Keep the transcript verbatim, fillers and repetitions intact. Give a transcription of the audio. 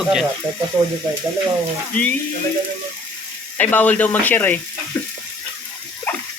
Dyan. Sarap. May pasojo tayo. Dalawa. Talaga naman. Ay, bawal daw mag-share eh.